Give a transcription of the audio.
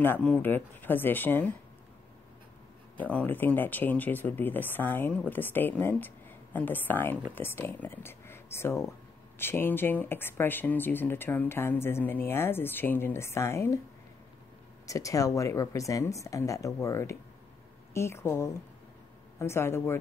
Not move their position. The only thing that changes would be the sign with the statement and the sign with the statement. So changing expressions using the term times as many as is changing the sign to tell what it represents, and that the word equal, I'm sorry, the word